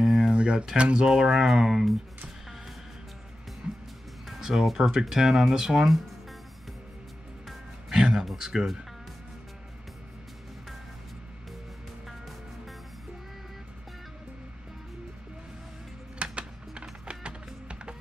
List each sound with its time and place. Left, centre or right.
0.0 s a sound: centre
0.3 s speech: centre
1.2 s speech: centre
3.6 s music: centre
4.3 s speech: centre
7.4 s music: centre
16.2 s music: right